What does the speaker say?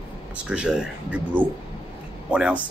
Parce que j'ai du boulot. On est ensemble.